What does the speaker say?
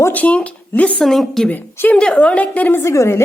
Watching, listening gibi. Şimdi örneklerimizi görelim.